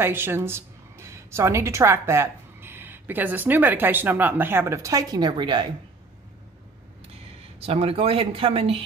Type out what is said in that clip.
So I need to track that because this new medication I'm not in the habit of taking every day. So I'm going to go ahead and come in.